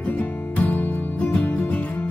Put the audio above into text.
(no speech)